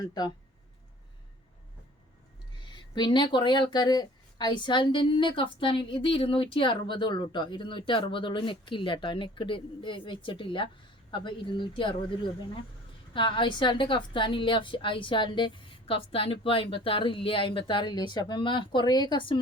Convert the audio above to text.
കേട്ടോ. പിന്നെ കുറേ ആൾക്കാർ ഐശാലിന്റെ തന്നെ കഫ്താനിൽ ഇത് 260 ഉള്ളൂ കേട്ടോ. 260 ഉള്ളൂ. നെക്കില്ല കേട്ടോ, നെക്ക് വെച്ചിട്ടില്ല. അപ്പോൾ 260 രൂപയാണ്. ഐശാലിന്റെ കഫ്താനില്ലേ, ഐശാലിന്റെ കഫ്താൻ ഇപ്പോൾ 56 ഇല്ലേ, 56 ഇല്ലേ. അപ്പം കുറേ കസ്റ്റമർ.